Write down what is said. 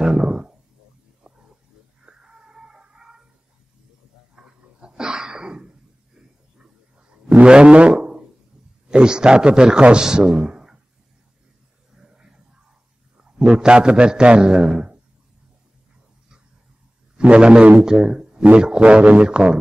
L'uomo è stato percosso, buttato per terra, nella mente, nel cuore e nel corpo.